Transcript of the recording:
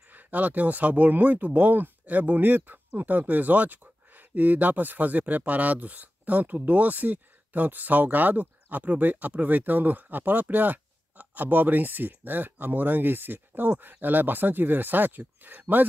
Ela tem um sabor muito bom, é bonito, um tanto exótico e dá para se fazer preparados tanto doce, tanto salgado, aproveitando a própria abóbora em si, né? A moranga em si. Então, ela é bastante versátil, mas